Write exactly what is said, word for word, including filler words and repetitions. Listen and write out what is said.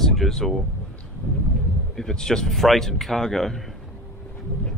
Passengers or if it's just for freight and cargo.